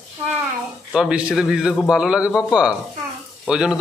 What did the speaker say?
হ্যাঁ। তোমার বৃষ্টিতে ভিজতে খুব ভালো লাগে পাপা? হ্যাঁ। ওই জন্য।